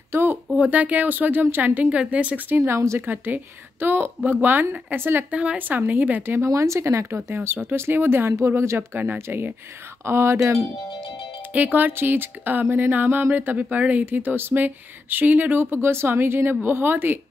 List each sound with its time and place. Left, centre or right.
0.1 s speech: right
0.6 s speech: right
2.6 s speech: right
3.8 s speech: right
5.3 s speech: right
5.6 s speech: right
6.4 s speech: right
7.2 s speech: right
8.4 s speech: right
8.9 s speech: right
10.0 s speech: right
11.5 s speech: right